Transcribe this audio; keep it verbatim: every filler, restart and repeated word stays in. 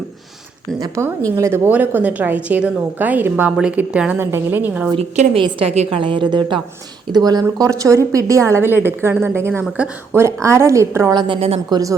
അപ്പോൾ നിങ്ങളിതുപോലൊക്കെ ഒന്ന് ട്രൈ ചെയ്ത് നോക്കുക. ഇരുമ്പാമ്പുളി കിട്ടുകയാണെന്നുണ്ടെങ്കിൽ നിങ്ങൾ ഒരിക്കലും വേസ്റ്റാക്കി കളയരുത് കേട്ടോ. ഇതുപോലെ നമ്മൾ കുറച്ചൊരു പിടി അളവിൽ എടുക്കുകയാണെന്നുണ്ടെങ്കിൽ നമുക്ക് ഒരു അര ലിറ്ററോളം തന്നെ നമുക്കൊരു.